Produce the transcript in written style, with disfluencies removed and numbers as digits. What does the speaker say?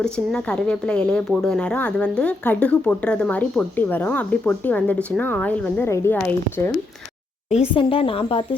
ஒரு சின்ன கருவேப்பிலை இலையை போடுற நேரம் அது வந்து கடுகு பொட்டுறது மாதிரி பொட்டி வரும். அப்படி பொட்டி வந்துடுச்சுன்னா ஆயில் வந்து ரெடி ஆயிடுச்சு. ரீசெண்டாக நான் பார்த்து.